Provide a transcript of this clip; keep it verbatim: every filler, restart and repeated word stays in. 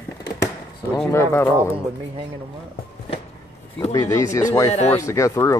I don't know about all of them. With me hanging them up? That'd be the easiest way for us to go through them.